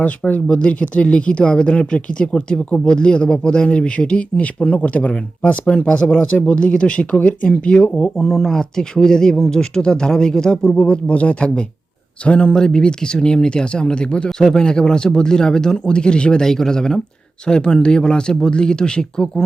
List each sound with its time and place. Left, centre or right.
0.0 s speech: left
0.4 s speech: left
8.3 s speech: centre
10.8 s speech: left
12.5 s speech: centre
16.5 s speech: centre